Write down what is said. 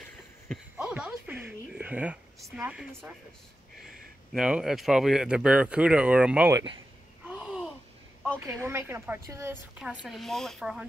Oh, that was pretty neat. Yeah. Snapping the surface. No, that's probably the barracuda or a mullet. Oh, okay, we're making a part two of this. Cast any mullet for 100.